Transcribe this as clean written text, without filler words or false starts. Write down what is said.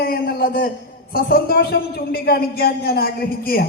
എന്നുള്ളത് സസന്തോഷം ചൂണ്ടിക്കാണിക്കാൻ ഞാൻ ആഗ്രഹിക്കുകയാണ്.